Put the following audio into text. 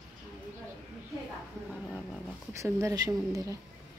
वा वा वा वा, खूप सुंदर असे मंदिर आहे.